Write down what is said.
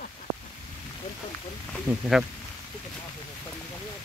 นี่นะครับ